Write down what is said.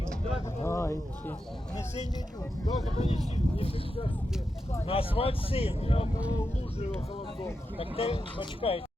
Гайці. Не сильно йдуть. На асфальт сильно. Так ти почекай.